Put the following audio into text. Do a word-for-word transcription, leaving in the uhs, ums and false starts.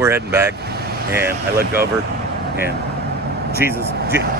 We're heading back, and I look over, and Jesus, Je-